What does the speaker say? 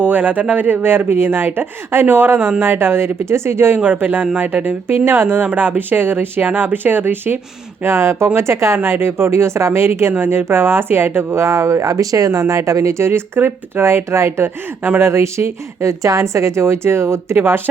പോകില്ലാത്തതുകൊണ്ട് അവർ വേർപിരിയുന്നതായിട്ട് അത് നോറ നന്നായിട്ട് അവതരിപ്പിച്ചു. സിജോയും കുഴപ്പമില്ല, നന്നായിട്ട്. പിന്നെ വന്നത് നമ്മുടെ അഭിഷേക് ഋഷിയാണ്. അഭിഷേക് ഋഷി പൊങ്ങച്ചക്കാരനായിട്ട് പ്രൊഡ്യൂസർ, അമേരിക്ക എന്ന് പറഞ്ഞൊരു പ്രവാസിയായിട്ട് അഭിഷേക് നന്നായിട്ട് അഭിനയിച്ചു. ഒരു സ്ക്രിപ്റ്റ് റൈറ്ററായിട്ട് നമ്മുടെ ഋഷി ചാൻസൊക്കെ ചോദിച്ച് ഒത്തിരി വർഷം.